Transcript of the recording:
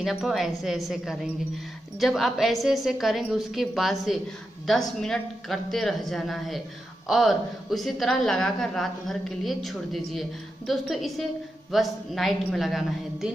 पर ऐसे ऐसे करेंगे। जब आप ऐसे ऐसे करेंगे उसके बाद से 10 मिनट करते रह जाना है और उसी तरह लगाकर रात भर के लिए छोड़ दीजिए। दोस्तों इसे बस नाइट में लगाना है, दिन।